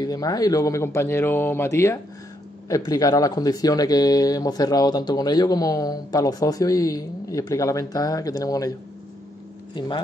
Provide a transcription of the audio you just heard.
Y demás. Y luego mi compañero Matías explicará las condiciones que hemos cerrado tanto con ellos como para los socios y explicar la ventaja que tenemos con ellos. Sin más.